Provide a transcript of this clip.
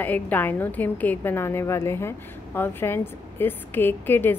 एक dino theme cake बनाने वाले हैं। और फ्रेंड्स, इस केक के